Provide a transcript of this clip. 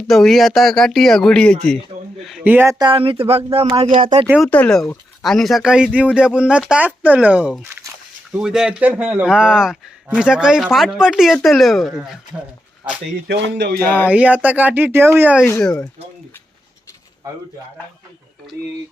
तो ही आता काठी आहे गुढीची. ही आता आम्ही बघता मागे आता ठेवतलो आणि सकाळी ती उद्या पुन्हा तासतलो. तू उद्या येते ना लवकर? हा, मी सकाळी फाटपट येतलो. आता ही ठेवून देऊया. हा, ही आता काठी ठेवूया हयसर. ठेवून दे. हळू ठेव, आरामशीर ठेव. थोडी.